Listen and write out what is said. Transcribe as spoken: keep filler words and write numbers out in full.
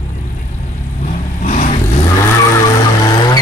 (no speech)